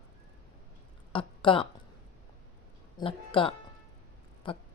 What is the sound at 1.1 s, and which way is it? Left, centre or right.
Speech, centre.